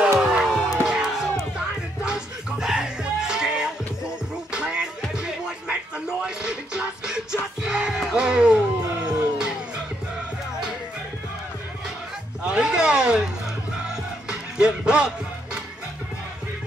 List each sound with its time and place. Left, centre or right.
0.2 s music: centre
12.4 s a sound: centre
13.8 s music: centre